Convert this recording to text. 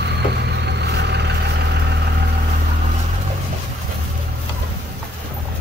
(no speech)